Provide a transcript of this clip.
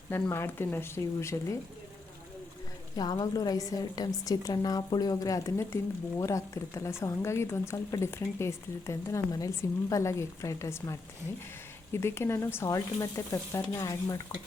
ನಾನು ಮಾಡ್ತೀನಿ ಅಷ್ಟೇ. ಯೂಶ್ವಲಿ ಯಾವಾಗಲೂ ರೈಸ್ ಐಟಮ್ಸ್, ಚಿತ್ರಾನ್ನ, ಪುಳಿಯೋಗರೆ ಅದನ್ನೇ ತಿಂದು ಬೋರ್ ಆಗ್ತಿರುತ್ತಲ್ಲ. ಸೊ ಹಾಗಾಗಿ ಇದೊಂದು ಸ್ವಲ್ಪ ಡಿಫ್ರೆಂಟ್ ಟೇಸ್ಟ್ ಇರುತ್ತೆ ಅಂತ ನಾನು ಮನೇಲಿ ಸಿಂಪಲ್ಲಾಗಿ egg fried rice ಮಾಡ್ತೀನಿ. ಇದಕ್ಕೆ ನಾನು ಸಾಲ್ಟ್ ಮತ್ತು ಪೆಪ್ಪರ್ನ ಆ್ಯಡ್ ಮಾಡ್ಕೋತಾ.